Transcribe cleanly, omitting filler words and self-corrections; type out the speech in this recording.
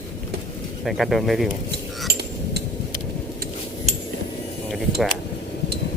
เป็นการโดนไม่ริว ดีกว่า